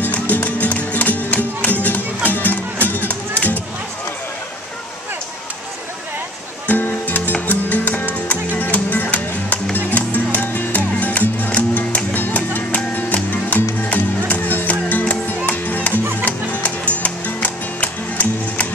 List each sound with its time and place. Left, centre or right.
0.0 s music: left
6.7 s music: left